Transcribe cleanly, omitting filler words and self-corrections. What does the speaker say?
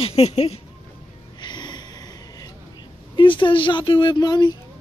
You still shopping with mommy?